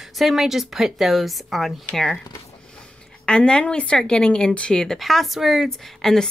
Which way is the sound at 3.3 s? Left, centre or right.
Centre.